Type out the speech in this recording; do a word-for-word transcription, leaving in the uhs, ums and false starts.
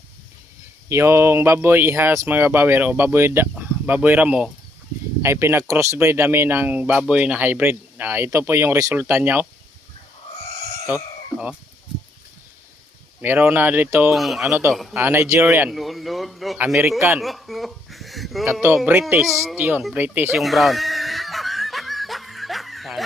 Yung baboy ihas mga bawer o baboy da, baboy ramo ay pinag-crossbreed namin ng baboy na hybrid. Ah, ito po yung resulta niya. Oh. Ito, oh. Meron na ditong ano to, ah, Nigerian, American, kato British, yun, British yung brown.